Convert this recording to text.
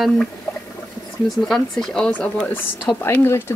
Sieht ein bisschen ranzig aus, aber ist top eingerichtet.